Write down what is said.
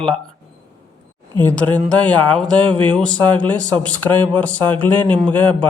ಇದರಿಂದ ಯಾವುದೇ ವ್ಯೂಸ್ ಆಗಲಿ, ಸಬ್ಸ್ಕ್ರೈಬರ್ಸ್ ಆಗಲಿ ನಿಮಗೆ.